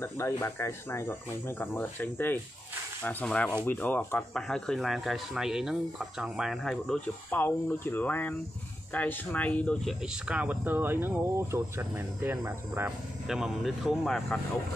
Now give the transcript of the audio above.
ដឹកដីបាទកែច្នៃគាត់ក្មេងៗគាត់មើលចេញទេបាទសម្រាប់ឲ្យវីដេអូឲ្យគាត់ប៉ះហើយឃើញឡានកែច្នៃអីហ្នឹងគាត់ចង់បានហើយដូចជាប៉ោងដូចជាឡានកែច្នៃដូចជា excavator អីហ្នឹងអូចូលចិត្តមែនទែនបាទសម្រាប់តែមួយមនុស្សធំបាទគាត់អូ។